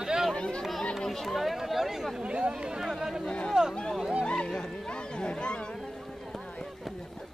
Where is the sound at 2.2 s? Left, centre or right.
Right.